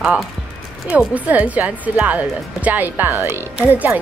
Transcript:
好，因为我不是很喜欢吃辣的人，我加一半而已。但是酱。